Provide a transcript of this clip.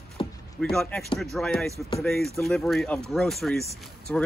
We got extra dry ice with today's delivery of groceries, so we're